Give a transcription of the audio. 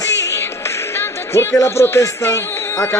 Porque la protesta ha